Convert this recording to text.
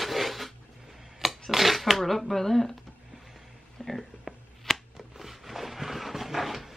Except it's covered up by that. There.